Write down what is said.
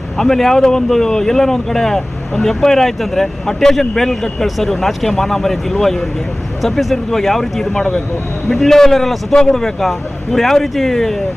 ಆಮೇಲೆ ಯಾವುದೋ ಒಂದು ಎಲ್ಲನೋ ಒಂದು ಕಡೆ ಒಂದು FIR ಆಯ್ತಂದರೆ ಆ ಸ್ಟೇಷನ್ ಬೇಲ್ ಕಟ್ ಕಳ್ಸೋರು. ನಾಚಿಕೆ ಮಾನ ಮರ್ಯಾದೆ ಇಲ್ವಾ ಇವರಿಗೆ? ತಪ್ಪಿಸಿರುವಾಗ ಯಾವ ರೀತಿ ಇದು ಮಾಡಬೇಕು? ಮಿಡ್ ಲೆವೆಲರೆಲ್ಲ ಸತ್ತೋಗ್ಬಿಡ್ಬೇಕಾ? ಇವ್ರು ಯಾವ ರೀತಿ?